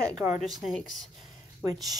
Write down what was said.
Garter snakes, which